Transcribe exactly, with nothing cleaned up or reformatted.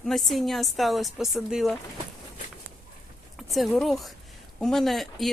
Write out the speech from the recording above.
Насіння осталось, посадила. Це горох. У мене є.